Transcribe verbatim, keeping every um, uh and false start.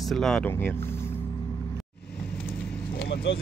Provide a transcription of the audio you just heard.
Ladung hier. So, man soll